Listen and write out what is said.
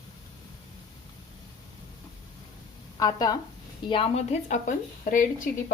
आता यामध्येच आपण red chilli